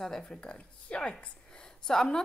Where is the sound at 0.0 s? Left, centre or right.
Centre.